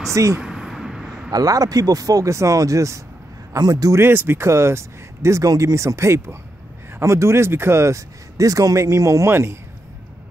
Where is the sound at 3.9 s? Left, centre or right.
Right.